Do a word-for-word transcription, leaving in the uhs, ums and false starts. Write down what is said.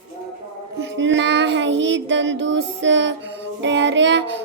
नाही दुसऱ्या.